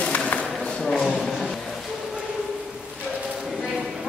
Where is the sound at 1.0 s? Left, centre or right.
Centre.